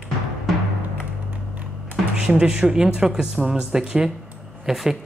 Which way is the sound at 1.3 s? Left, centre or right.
Right.